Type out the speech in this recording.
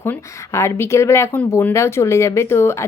আর বিকেলবেলা এখন বোনরাও চলে যাবে, তো।